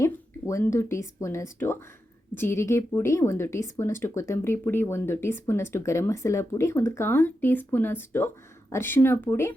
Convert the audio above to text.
1 tea ಸ್ಪೂನಷ್ಟು ಜೀರಿಗೆ ಪುಡಿ, 1 ಟೀ ಸ್ಪೂನಷ್ಟು ಕೊತ್ತಂಬರಿ ಪುಡಿ, 1 ಟೀ ಸ್ಪೂನಷ್ಟು ಗರಂ ಮಸಾಲ ಪುಡಿ, ಒಂದು 1/4 ಟೀ ಸ್ಪೂನಷ್ಟು ಅರಿಶಿನ ಪುಡಿ.